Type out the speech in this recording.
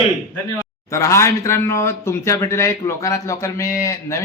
धन्यवाद. तर हाय मित्रांनो, तुमच्या भेटीला एक लवकरात लवकर मी नवीन.